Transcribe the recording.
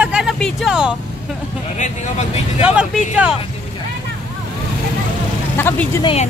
Ano, video? Ikaw mag-video. Ikaw mag-video. Naka-video na yan.